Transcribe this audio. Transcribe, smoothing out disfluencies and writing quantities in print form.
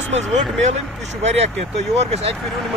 منٛز ؤٹ میلٕنۍ، یہِ چھُ واریاہ کینٛہہ۔ تہٕ یور گژھِ اَکہِ پھِرِ یُن، یِمن۔